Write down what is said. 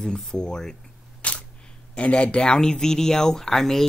For it. And that Downy video I made.